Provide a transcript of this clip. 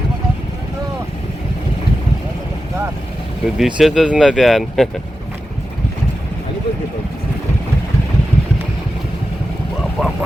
तो दिसतच ना त्यान.